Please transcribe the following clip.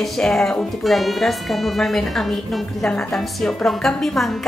És un tipus de llibres que normalment a mi no em criden l'atenció, però en canvi m'encanta.